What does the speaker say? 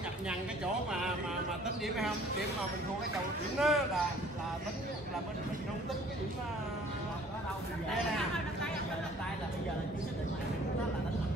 Nhập nhằng cái chỗ mà tính điểm hay không, điểm mà mình thua cái chầu điểm đó là tính là mình không tính cái điểm đây nè. Tay là bây giờ là chưa xác định mà nó là đánh.